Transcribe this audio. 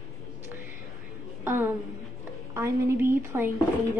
I'm going to be playing Pay.